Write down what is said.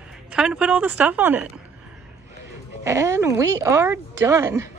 Time to put all the stuff on it. And we are done.